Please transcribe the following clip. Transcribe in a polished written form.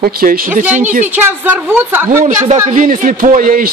Ok, și de ce închis? Сейчас взорвутся, Bun, și dacă vine слепой aici.